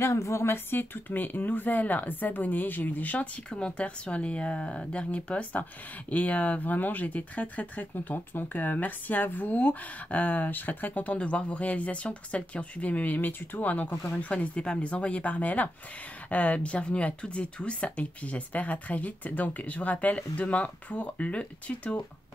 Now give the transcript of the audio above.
Vous remercier toutes mes nouvelles abonnées. J'ai eu des gentils commentaires sur les derniers posts et vraiment j'ai été très très très contente. Donc merci à vous. Je serai très contente de voir vos réalisations pour celles qui ont suivi mes tutos, hein. Donc encore une fois, n'hésitez pas à me les envoyer par mail. Bienvenue à toutes et tous et puis j'espère à très vite. Donc je vous rappelle demain pour le tuto.